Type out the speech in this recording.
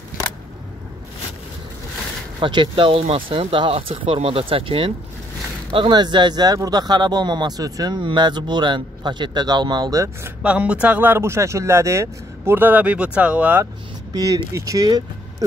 Paketdə olmasın, daha açıq formada çəkin. Baxın əziz izləyicilər, burada xarab olmaması üçün məcburən paketdə qalmalıdır. Baxın, bıçaqlar bu şəkildədir. Burada da bir bıçaq var. 1, 2,